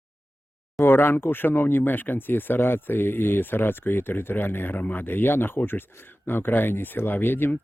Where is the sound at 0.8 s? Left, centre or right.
Left.